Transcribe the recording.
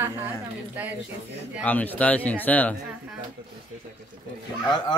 Amistades sinceras. Amistades sinceras. Ajá.